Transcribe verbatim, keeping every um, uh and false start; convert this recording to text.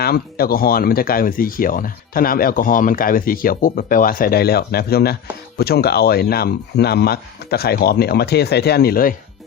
ำแอลกอฮอล์มันจะกลายเป็นสีเขียวนะถ้าน้ำแอลกอฮอล์มันกลายเป็นสีเขียวปุ๊บแปลว่าใส่ได้แล้วนะผู้ชมนะผู้ชมก็เอาไอ้น้ำน้ำหมักตะไคร้หอมเนี่ยเอามาเทใส่แท่นนี่เลย